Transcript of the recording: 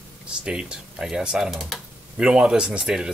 State, I guess. I don't know. We don't want this in the state of